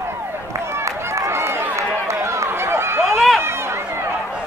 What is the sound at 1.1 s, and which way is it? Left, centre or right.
Run, right.